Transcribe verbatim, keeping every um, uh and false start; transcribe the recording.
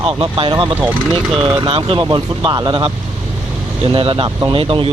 ออกนอกไปนครปฐมนี่คือน้ำขึ้นมาบนฟุตบาทแล้วนะครับ อยู่ในระดับตรงนี้ตรง